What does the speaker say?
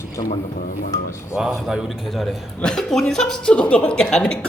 직접 만든 건 얼마나 맛있어. 와, 나 요리 개 잘해. 본인 30초 정도밖에 안 했거든.